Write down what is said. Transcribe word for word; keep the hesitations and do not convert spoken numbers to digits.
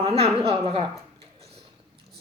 เอาน้ำมันออกแล้วก็